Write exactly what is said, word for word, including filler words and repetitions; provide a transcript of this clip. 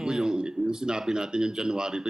Yung, yung sinabi natin yung January.